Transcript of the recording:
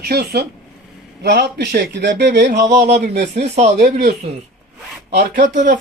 Açıyorsun. Rahat bir şekilde bebeğin hava alabilmesini sağlayabiliyorsunuz. Arka taraf.